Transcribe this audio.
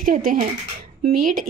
कहते हैं। मीट।